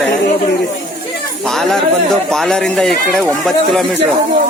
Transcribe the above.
ಪಾಲಾರ್ ಬಂದು ಪಾಲಾರಿಂದ ಈ ಕಡೆ 9 ಕಿಲೋಮೀಟರ್.